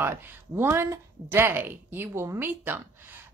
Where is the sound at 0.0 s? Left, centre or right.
Right.